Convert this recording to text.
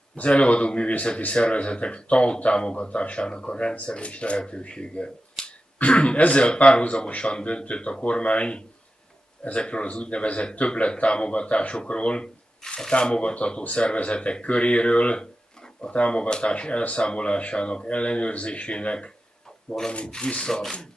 Az előadó művészeti szervezetek TAO támogatásának a rendszere és lehetősége. Ezzel párhuzamosan döntött a kormány ezekről az úgynevezett többlettámogatásokról, a támogatható szervezetek köréről, a támogatás elszámolásának ellenőrzésének, valamint vissza.